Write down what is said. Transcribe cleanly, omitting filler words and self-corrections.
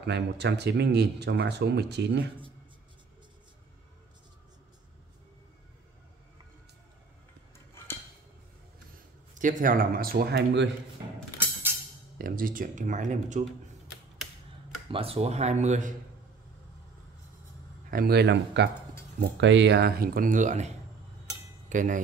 Này 190.000 cho mã số 19 nhé. Tiếp theo là mã số 20. Để em di chuyển cái máy lên một chút. Mã số 20. 20 là một cặp, một cây hình con ngựa này. Cây này.